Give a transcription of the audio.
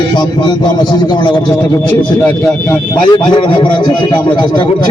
Pump পর্যন্ত আমরা CC camera লাগার চেষ্টা করছি, সেটা একটা বাজেট ধরার ব্যাপার আছে, সেটা আমরা চেষ্টা করছি।